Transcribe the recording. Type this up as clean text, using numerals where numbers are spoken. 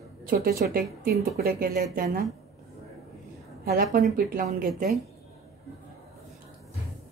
छोटे छोटे 3 तुकडे केले आहेत त्यांना. ह्याला पण पीठ लावून घेते.